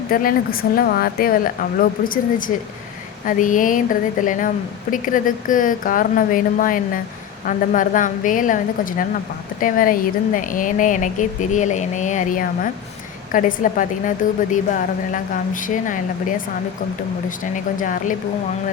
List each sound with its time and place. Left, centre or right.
0.1 s a woman's voice: left
17.7 s a woman's voice: left